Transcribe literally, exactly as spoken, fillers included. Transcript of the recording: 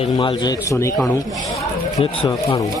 માલ છે એકસો ને એકાણું, એકસો એકાણું.